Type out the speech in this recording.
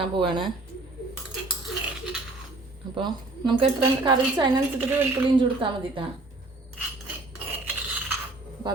പോവാണ്. അപ്പോൾ നമുക്ക് എത്ര കറി വെച്ചാൽ അതിനനുസരിച്ചിട്ട് വെളുത്തുള്ളി ഇഞ്ചി കൊടുത്താൽ മതി കേട്ടോ. അപ്പോൾ.